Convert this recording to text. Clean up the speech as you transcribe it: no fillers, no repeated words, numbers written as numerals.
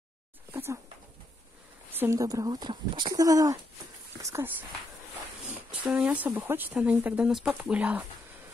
Пойдем. Всем доброе утро. Пошли, давай, давай. Спускайся. Что-то она не особо хочет, она не так давно с папой гуляла.